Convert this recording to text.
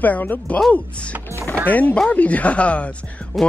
Found a boat and Barbie dolls.